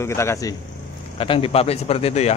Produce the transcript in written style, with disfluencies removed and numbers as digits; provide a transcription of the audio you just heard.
Kita kasih. Kadang di pabrik seperti itu ya.